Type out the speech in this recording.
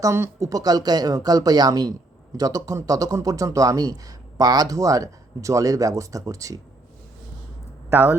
উপকল্পয়ামি, ততক্ষণ পর্যন্ত আমি পা ধোয়ার জলের ব্যবস্থা করছি। তাহলে।